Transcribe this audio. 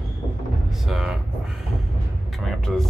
So, coming up to the